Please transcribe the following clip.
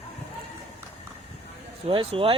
สวยสวย